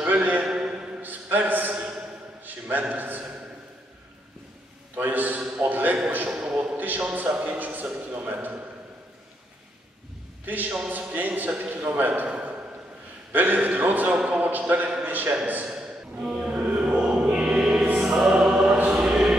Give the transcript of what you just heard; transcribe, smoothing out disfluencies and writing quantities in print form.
Byli z Persji ci mędrcy. To jest odległość około 1500 kilometrów. 1500 kilometrów. Byli w drodze około 4 miesięcy.